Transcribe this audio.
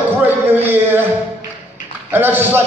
Great new year. And I'd just like